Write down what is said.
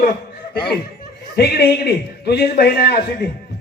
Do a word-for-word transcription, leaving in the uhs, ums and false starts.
इकडे इकडे इकडे, तुझीच बहीण आहे, असू दे.